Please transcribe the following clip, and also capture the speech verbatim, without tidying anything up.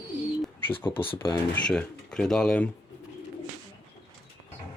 Wszystko posypałem jeszcze kredalem.